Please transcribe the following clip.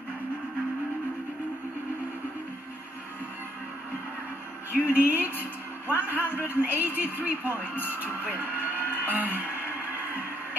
You need 183 points to win.